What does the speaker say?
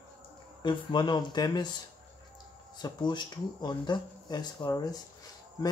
If one of them is supposed to on the as far as.